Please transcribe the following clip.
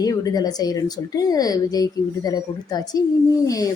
விடுதலை செய்கிறேன்னு சொல்லிட்டு விஜய்க்கு விடுதலை கொடுத்தாச்சு. இனி.